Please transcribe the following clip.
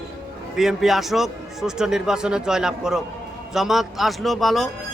BNP আসুক, সুষ্ঠু নির্বাচনে জয়লাভ করুক। জামাত আসলেও ভালো।